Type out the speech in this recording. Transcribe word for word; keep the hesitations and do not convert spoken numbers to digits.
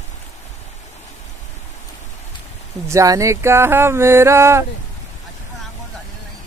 जाने कहा मेरा.